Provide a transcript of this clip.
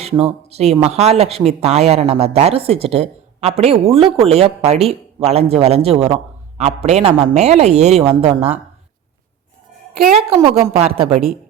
விஷ்ணு, ஸ்ரீ மகாலட்சுமி தாயாரை நம்ம தரிசிச்சுட்டு அப்படியே உள்ளுக்குள்ளேயே படி வளைஞ்சு வளைஞ்சு வரும். அப்படியே நம்ம மேலே ஏறி வந்தோம்னா கிழக்கு முகம் பார்த்தபடி.